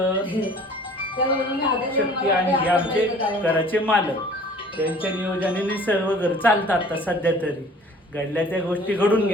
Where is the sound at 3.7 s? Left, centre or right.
Centre.